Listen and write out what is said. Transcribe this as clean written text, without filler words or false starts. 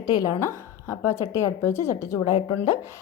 ചട്ടിയിലാണ്. അപ്പോൾ ചട്ടി അടുപ്പ് വെച്ച് ചട്ടി ചൂടായിട്ടുണ്ട്.